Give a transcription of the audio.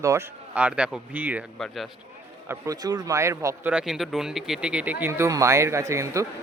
10। আর দেখো ভিড় একবার জাস্ট। আর প্রচুর মায়ের ভক্তরা কিন্তু ডন্ডি কেটে কেটে কিন্তু মায়ের কাছে কিন্তু।